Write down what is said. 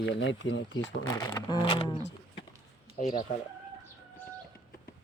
ఇవన్నీ తీసుకుంటున్నారు. 5 రకాలు.